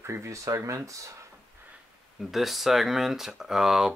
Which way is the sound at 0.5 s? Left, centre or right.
Right.